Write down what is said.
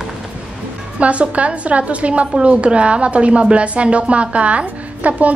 Masukkan 150 gram atau 15 sendok makan tepung.